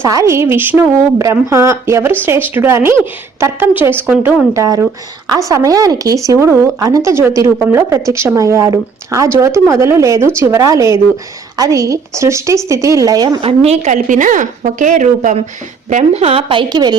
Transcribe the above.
ఒకసారి విష్ణువు, బ్రహ్మ ఎవరు శ్రేష్ఠుడు అని తర్కం చేసుకుంటూ ఉంటారు. ఆ సమయానికి శివుడు అనంత జ్యోతి రూపంలో ప్రత్యక్షమయ్యాడు. ఆ జ్యోతి మొదలు లేదు, చివరా లేదు. అది సృష్టి, స్థితి, లయం అన్నీ కలిపిన ఒకే రూపం. బ్రహ్మ పైకి వెళ్ళి.